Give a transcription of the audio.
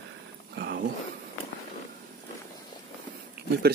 Kau. Ini.